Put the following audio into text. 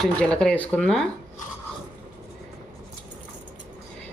కొంచెం జీలకర్ర వేసుకుందాం.